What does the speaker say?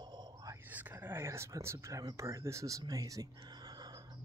I gotta spend some time in prayer. This is amazing.